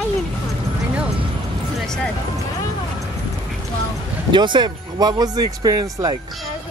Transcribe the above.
Unicorn. I know. That's what I said. Wow. Joseph, what was the experience like?